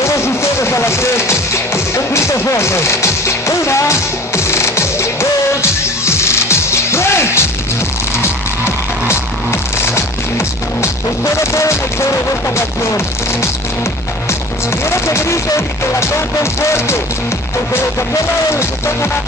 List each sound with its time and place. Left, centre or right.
0.0 s music: left
11.5 s music: left
14.9 s speech: left
16.7 s music: left